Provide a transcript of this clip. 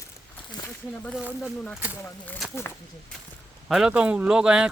અને પછી એને બધું અંદરનું નાખી દેવાનું, એટલે પૂરું થઈ જાય. હાલો, તો હું વ્લોગ અહીંયા.